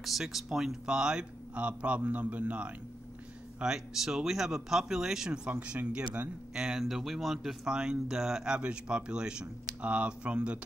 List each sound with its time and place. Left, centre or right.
0.0 s speech: centre